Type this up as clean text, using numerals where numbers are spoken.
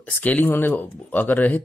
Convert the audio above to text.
Scaling होने अगर रहे।